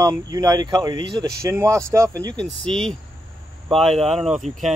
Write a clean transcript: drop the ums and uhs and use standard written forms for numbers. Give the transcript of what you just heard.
United Cutlery. These are the Shinwa stuff, and you can see by the, I don't know if you can